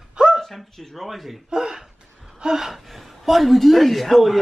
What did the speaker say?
Temperature's rising. Why do we do these for you?